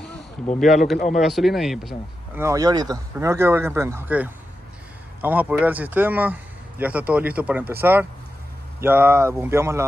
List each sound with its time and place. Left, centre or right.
0.9 s speech: left
1.2 s speech: centre